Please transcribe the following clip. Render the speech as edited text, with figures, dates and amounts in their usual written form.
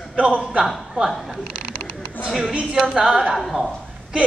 拢仝款啦。像你这种查某人吼，嫁。